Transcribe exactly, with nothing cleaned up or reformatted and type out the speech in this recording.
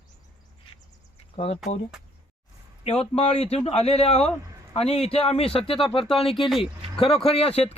कागद पाहू द्या. यवतमाळ इथून आलेले आहोत आणि इथे आम्ही सत्यता पडताळणी केली. खरोखर या शेतकरी.